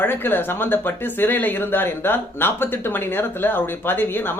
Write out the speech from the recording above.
வழக்குல சம்பந்தப்பட்டு சிறையில இருந்தார் என்றால் 48 மணி நேரத்தில் அவருடைய பதவியை நாம